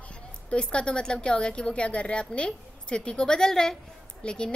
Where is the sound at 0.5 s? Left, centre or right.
Left.